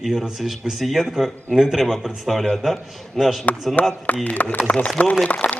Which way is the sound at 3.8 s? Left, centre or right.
Left.